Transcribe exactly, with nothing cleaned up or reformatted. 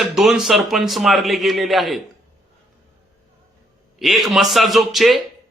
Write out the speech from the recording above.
दोन सरपंच मारले गेलेले आहेत, एक मस्साजोगचे.